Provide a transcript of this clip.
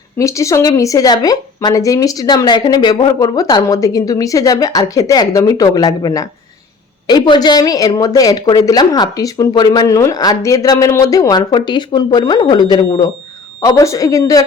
মিষ্টির সঙ্গে মিশে যাবে, মানে যেই মিষ্টিটা আমরা এখানে ব্যবহার করব তার মধ্যে কিন্তু মিশে যাবে আর খেতে একদমই টক লাগবে না। এই পর্যায়ে আমি এর মধ্যে অ্যাড করে দিলাম হাফ টিস্পুন পরিমাণ নুন আর দিয়ে দিলাম এর মধ্যে 1/4 টিস্পুন পরিমাণ হলুদের গুঁড়ো। অবশ্যই কিন্তু।